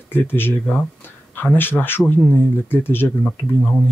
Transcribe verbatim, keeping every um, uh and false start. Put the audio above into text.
ثلاثة جيجا. حنشرح شو هن ال ثلاثة جيجا المكتوبين هون.